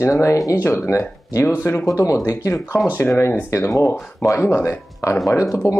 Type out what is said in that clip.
7円以上でね、利用することもできるかもしれないんですけども、まあ今ね、マリオットポ